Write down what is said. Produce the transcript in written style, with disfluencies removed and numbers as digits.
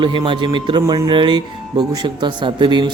हे माझे मित्रमंडळी बघू शकता, सातेरी.